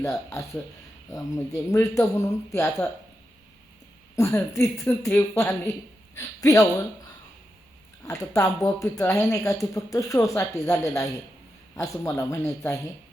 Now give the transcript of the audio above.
असं म्हणजे मिळतं म्हणून ते आता तिथून ते पाणी प्यावं. आता तांबं पितळ आहे नाही का, ते फक्त शोसाठी झालेलं आहे असं मला म्हणायचं आहे.